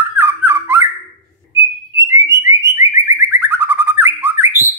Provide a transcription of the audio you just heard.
(no speech)